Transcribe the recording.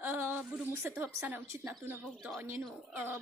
Budu muset toho psa naučit na tu novou tóninu.